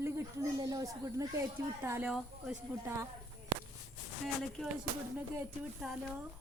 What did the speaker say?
കിട്ടണില്ലല്ലോ. ഓശുക്കുട്ടിനെ കയറ്റി വിട്ടാലോ? ഓശുക്കുട്ടാ, മേലേക്ക് ഓശുക്കുട്ടിനെ കയറ്റി വിട്ടാലോ?